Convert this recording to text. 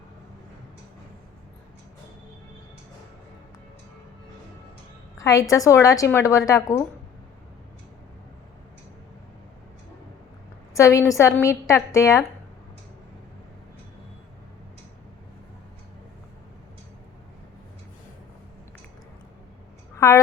खायचा सोडा चिमटभर टाकू. चवीनुसार मीठ टाकते यात. हळद.